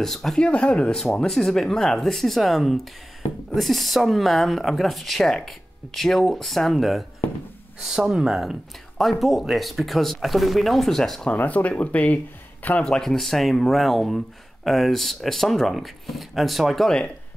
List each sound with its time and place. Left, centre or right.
0.0 s speech: centre
0.4 s speech: left
0.9 s speech: centre
11.3 s speech: left
12.8 s speech: centre